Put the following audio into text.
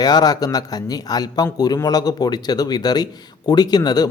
തയ്യാറാക്കുന്ന കഞ്ഞി അല്പം കുരുമുളക് പൊടിച്ചത് വിതറി കുടിക്കുന്നത്.